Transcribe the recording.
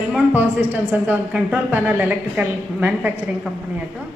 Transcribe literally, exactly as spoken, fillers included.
ಎಲ್ಮೌಂಟ್ power systems ಅಂತ ಒಂದು control panel electrical manufacturing company ಅದು.